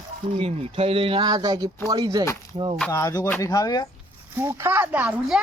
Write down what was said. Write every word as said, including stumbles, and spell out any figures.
કે મીઠાઈ લઈને આયા હતા કે પડી જાય. કાજુ કતરી ખાવી હે? તું ખા દારૂ લે.